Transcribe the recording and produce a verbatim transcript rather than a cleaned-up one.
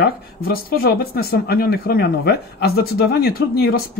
W roztworze obecne są aniony chromianowe, a zdecydowanie trudniej rozpuszczalne.